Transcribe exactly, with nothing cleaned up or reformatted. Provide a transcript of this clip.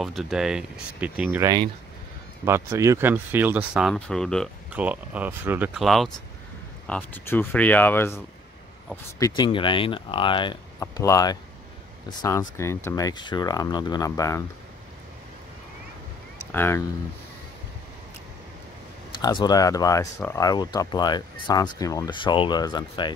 Of the day spitting rain, but you can feel the sun through the uh, through the clouds. After two three hours of spitting rain, I apply the sunscreen to make sure I'm not gonna burn. And that's what I advise. I would apply sunscreen on the shoulders and face.